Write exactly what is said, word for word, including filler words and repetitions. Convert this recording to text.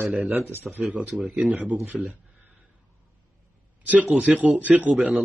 إله إلا أنت، أستغفرك وأتوب إليك. إني أحبكم في الله. ثقوا ثقوا ثقوا بأن.